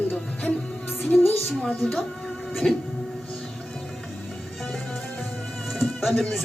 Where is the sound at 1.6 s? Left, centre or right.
Centre.